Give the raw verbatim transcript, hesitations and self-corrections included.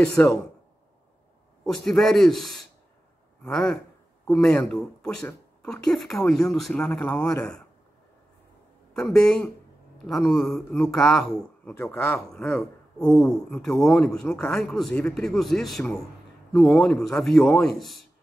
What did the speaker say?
Refeição, ou estiveres, não é, comendo, poxa, por que ficar olhando o celular naquela hora? Também lá no, no carro, no teu carro, né? Ou no teu ônibus, no carro inclusive é perigosíssimo. No ônibus, aviões.